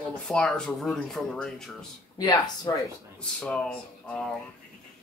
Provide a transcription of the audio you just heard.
The Flyers were rooting for the Rangers. Yes, right. So,